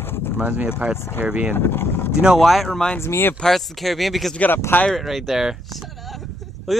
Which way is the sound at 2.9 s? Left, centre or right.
Left.